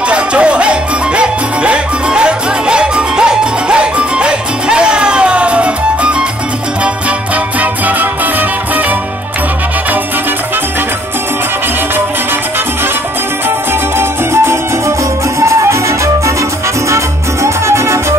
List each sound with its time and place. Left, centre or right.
0.1 s music: centre
7.8 s music: right
13.9 s music: right
16.9 s music: right